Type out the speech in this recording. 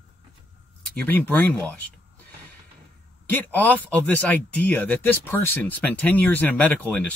You're being brainwashed. Get off of this idea that this person spent 10 years in a medical industry.